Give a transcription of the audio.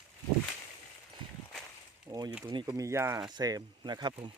โอ้อยู่ตรงนี้ก็มีหญ้าแซมนะครับผม